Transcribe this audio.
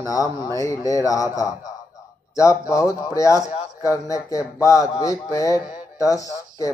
नाम नहीं ले रहा था। जब बहुत प्रयास करने के बाद भी पैर टस के।